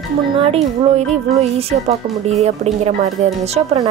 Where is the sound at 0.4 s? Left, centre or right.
Right.